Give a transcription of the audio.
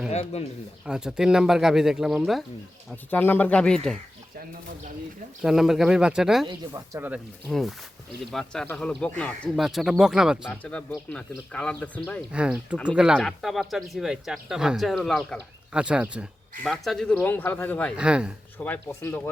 একদম ঢিলা। আচ্ছা, 3 নাম্বার গাভী দেখলাম আমরা। আচ্ছা, 4 নাম্বার গাভী এটা। 4 নম্বর গাভী এটা। 4 নাম্বার গাভীর বাচ্চাটা? এই যে বাচ্চাটা দেখেন ভাই। এই যে বাচ্চাটা হলো বকনা বাচ্চা। বাচ্চাটা বকনা বাচ্চা। বাচ্চাটা বকনা, কিন্তু কালার দেখছেন ভাই? হ্যাঁ, টুকটুকে লাল। চারটা বাচ্চা দিছি ভাই, চারটা বাচ্চা হলো লাল কালার। আচ্ছা আচ্ছা। বাচ্চা যদি রং ভালো থাকে ভাই, সবাই পছন্দ করে।